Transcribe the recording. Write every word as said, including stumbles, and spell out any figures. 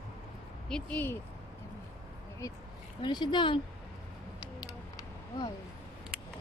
Eat, eat. Eat. Wanna sit down? No. Why?